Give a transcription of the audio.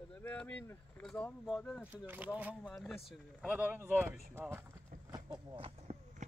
همین مزاحم مادرم شده، مزاحم همون مهندس شده. حالا داره مزاحم می‌شی. آه. خب.